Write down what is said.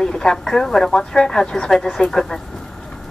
The cabin crew will demonstrate how to use emergency equipment.